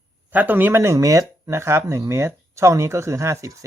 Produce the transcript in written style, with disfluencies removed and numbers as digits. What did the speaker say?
ถ้าตรงนี้มัน 1 เมตรนะครับ 1 เมตร ช่องนี้ก็คือ 50 เซ